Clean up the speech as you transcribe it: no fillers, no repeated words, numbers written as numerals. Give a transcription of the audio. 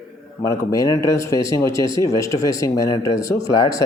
మనకు main entrance facing వచ్చేసి west facing main entrance. Flats.